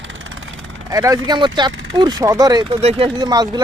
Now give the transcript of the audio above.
এটা হচ্ছে কি আমার চাঁদপুর সদরে। তো দেখে আসি যে মাছগুলো।